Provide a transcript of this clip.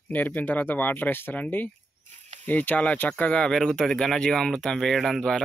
నేర్పిన తర్వాత వాటర్ వేస్తారండి. ఇది చాలా చక్కగా పెరుగుతుంది ఘనజీవామృతం వేయడం ద్వారా.